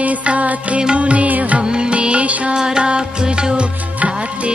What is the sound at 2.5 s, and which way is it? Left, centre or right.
Music, right.